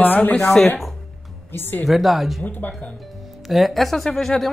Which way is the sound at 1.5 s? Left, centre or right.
Left.